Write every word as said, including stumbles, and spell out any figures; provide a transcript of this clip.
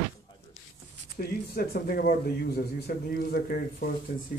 Some Hybris. So you said something about the users. You said the users are created first in S Q